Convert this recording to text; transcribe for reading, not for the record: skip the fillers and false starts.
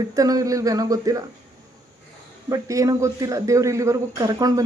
ಇತ್ತನೋ ಇರ್ಲಿಲ್ವೇನೋ ಗೊತ್ತಿಲ್ಲ, ಬಟ್ ಏನೋ ಗೊತ್ತಿಲ್ಲ, ದೇವ್ರು ಇಲ್ಲಿವರೆಗೂ ಕರ್ಕೊಂಡು ಬಂದು.